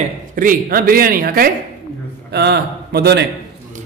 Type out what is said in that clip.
Ri, biryani, okay? Modone.